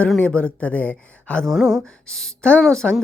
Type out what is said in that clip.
ಕರುಣೆ ಬರುತ್ತದೆ. ಅವನು ತನ್ನನ್ನು.